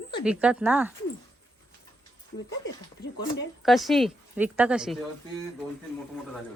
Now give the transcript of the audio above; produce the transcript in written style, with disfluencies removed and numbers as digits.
विकत ना? विकत येतात, फ्री कोण देईल? कशी विकता कशी? त्यावरती दोन तीन मोठे मोठे झाले.